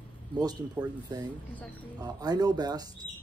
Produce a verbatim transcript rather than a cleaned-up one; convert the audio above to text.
Most important thing. Exactly. Uh, I know best.